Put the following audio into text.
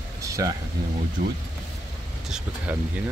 الشاحن هنا موجود، تشبكها من هنا.